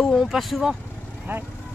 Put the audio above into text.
Où on passe souvent. Ouais.